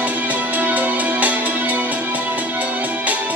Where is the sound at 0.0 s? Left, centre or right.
Right.